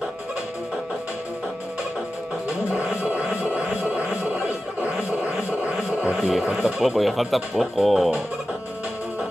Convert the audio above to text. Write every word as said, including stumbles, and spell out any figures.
Ok, ya falta poco, ya falta poco.